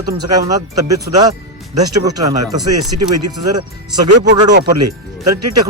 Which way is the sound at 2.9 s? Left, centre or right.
Right.